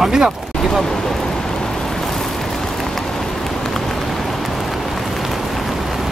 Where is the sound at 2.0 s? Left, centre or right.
Centre.